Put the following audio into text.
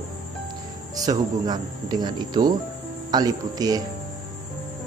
Sehubungan dengan itu, Ali Putih.